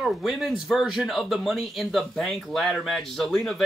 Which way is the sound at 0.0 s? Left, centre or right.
Centre.